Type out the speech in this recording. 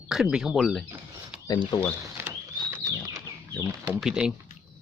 ขึ้นไปข้างบนเลย เต็มตัวเลย เดี๋ยวผมผิดเอง